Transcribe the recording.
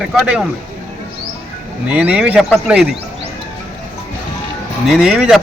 Record అయి ఉంది. నేనేమి చెప్పట్లే, ఇది నేనేమి.